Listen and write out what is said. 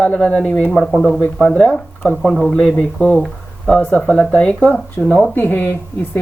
ಸಾಲಗಳನ್ನು ನೀವೇನು ಮಾಡ್ಕೊಂಡು ಹೋಗ್ಬೇಕಪ್ಪ ಅಂದ್ರೆ ಕಲ್ಕೊಂಡು ಹೋಗಲೇಬೇಕು. असफलता एक चुनौती है, इसे.